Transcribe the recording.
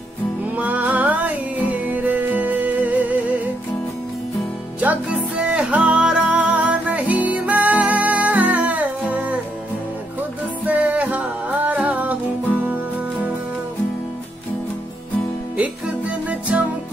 माई रे। जग से हारा नहीं मैं, खुद से हारा हूँ माँ। एक दिन चमक।